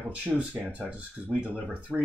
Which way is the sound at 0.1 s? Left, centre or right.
Right.